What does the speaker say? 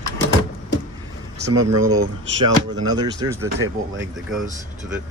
Some of them are a little shallower than others. There's the table leg that goes to the